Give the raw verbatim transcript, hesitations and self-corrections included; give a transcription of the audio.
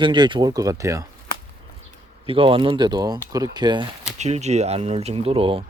굉장히 좋을 것 같아요. 비가 왔는데도 그렇게 질지 않을 정도로.